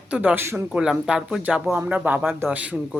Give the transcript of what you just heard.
তো দর্শন করলাম, তারপর যাব আমরা বাবার দর্শন করতে।